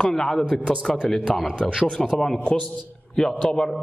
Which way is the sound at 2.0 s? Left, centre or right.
Centre.